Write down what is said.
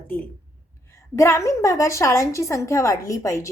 ग्रामीण भागात शाळांची संख्या वाढली पाहिजे.